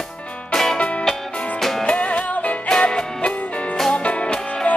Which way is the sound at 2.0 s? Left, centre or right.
Left.